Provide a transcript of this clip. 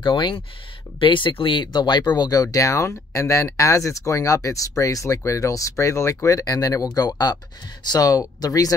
Going, basically the wiper will go down, and then as it's going up, it sprays liquid. It'll spray the liquid and then it will go up. So the reason